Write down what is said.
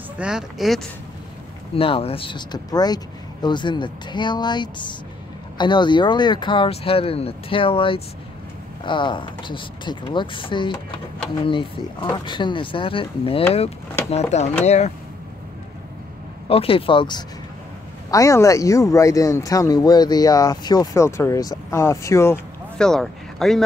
Is that it? No, that's just a brake. It was in the taillights. I know the earlier cars had it in the taillights. Just take a look, see. Underneath the auction, is that it? Nope, not down there. Okay, folks, I'm gonna let you write in and tell me where the fuel filter is, fuel filler. I remember.